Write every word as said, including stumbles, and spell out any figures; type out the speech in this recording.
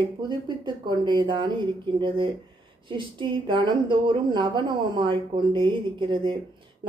புதுப்பித்து கொண்டேதான் இருக்கின்றது. சிருஷ்டி கணந்தோறும் நவநவமாய்க் கொண்டே இருக்கிறது.